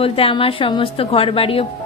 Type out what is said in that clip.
বলতে আমার সমস্ত ঘর বাড়িও।